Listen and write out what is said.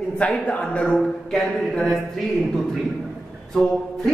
Inside the under root can be written as 3 into 3. So 3.